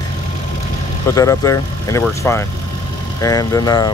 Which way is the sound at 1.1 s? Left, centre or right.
Centre.